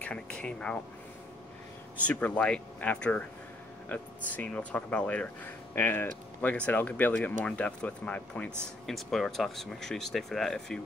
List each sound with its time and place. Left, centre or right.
0.0 s a sound: centre
2.0 s speech: centre
8.8 s speech: centre